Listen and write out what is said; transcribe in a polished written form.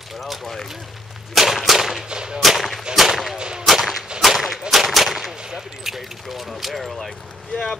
But I was like, yeah, that's like that's the whole 70s rage is going on there. Like, Yeah,